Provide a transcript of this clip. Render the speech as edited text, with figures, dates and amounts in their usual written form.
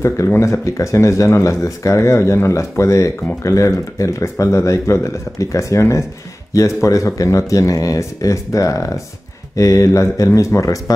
Que algunas aplicaciones ya no las descarga o ya no las puede como que leer el respaldo de iCloud de las aplicaciones, y es por eso que no tienes el mismo respaldo.